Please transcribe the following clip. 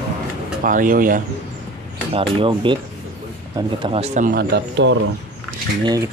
Vario ya, Vario Beat, dan kita custom adaptor. Ini.